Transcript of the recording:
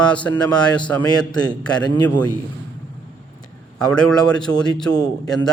ആസന്നമായ സമയത്ത് കരഞ്ഞുപോയി. അവിടെയുള്ളവർ ചോദിച്ചു, എന്താ?